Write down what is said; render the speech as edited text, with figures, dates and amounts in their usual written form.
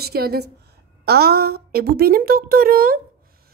Hoş geldiniz. Aa, bu benim doktorum.